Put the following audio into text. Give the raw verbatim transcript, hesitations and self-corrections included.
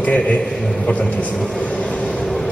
Che è importantissimo.